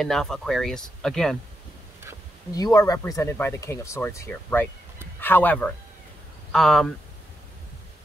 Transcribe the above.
Enough, Aquarius, again, you are represented by the King of Swords here, right? However,